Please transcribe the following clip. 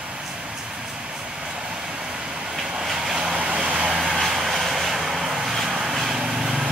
(no speech)